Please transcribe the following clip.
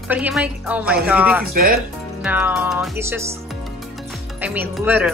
But he might, oh my God. You think he's dead? No, he's just, I mean, literally.